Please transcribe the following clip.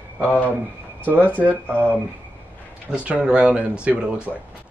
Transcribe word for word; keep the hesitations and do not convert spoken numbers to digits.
Um, so that's it. Um, let's turn it around and see what it looks like.